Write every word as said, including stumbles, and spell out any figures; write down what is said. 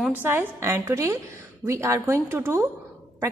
Font size, and today we are going to do